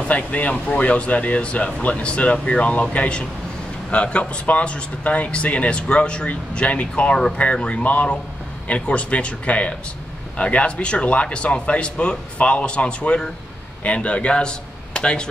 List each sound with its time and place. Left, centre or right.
0.1 s a man's voice: left